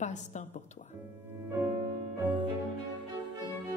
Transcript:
Passe-temps pour toi.